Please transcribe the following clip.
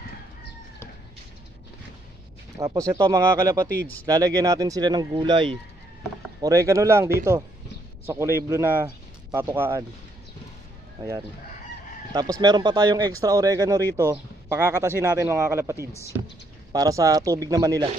Tapos ito mga kalapatids, lalagyan natin sila ng gulay. Oregano lang dito sa kulay blue na patukaan. Ayan. Tapos meron pa tayong extra oregano rito. Pakakatasin natin mga kalapatids para sa tubig naman nila.